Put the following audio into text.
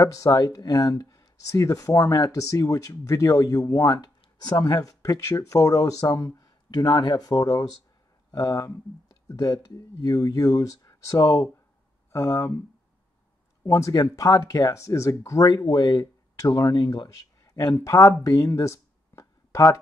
Website and see the format to see which video you want. Some have picture photos, some do not have photos that you use. So once again, podcasts is a great way to learn English. And Podbean, this